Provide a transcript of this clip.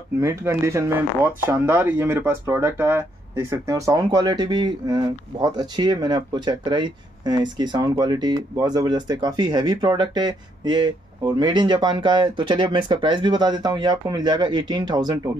Mid condition में बहुत शानदार ये मेरे पास प्रोडक्ट आया है, देख सकते हैं। और साउंड क्वालिटी भी बहुत अच्छी है, मैंने आपको चेक कराई, इसकी साउंड क्वालिटी बहुत ज़बरदस्त है। काफ़ी हैवी प्रोडक्ट है ये और मेड इन जापान का है। तो चलिए अब मैं इसका प्राइस भी बता देता हूँ। ये आपको मिल जाएगा 18,000 ओनली।